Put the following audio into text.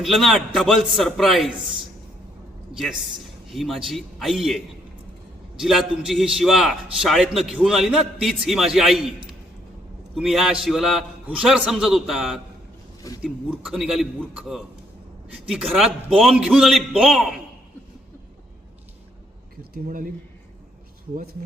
म्हटलं ना, double surprise. Yes, ही माझी आई आहे. जिला तुमची ही शिवा शाळेतनं घेऊन आली ना, तीच ही माझी आई. तुम्ही ह्या शिवाला हुशार समजत होतात, पण ती मूर्ख निघाली, मूर्ख. ती घरात बॉम्ब घेऊन आली, बॉम्ब. कीर्ती म्हणाली, सुहास.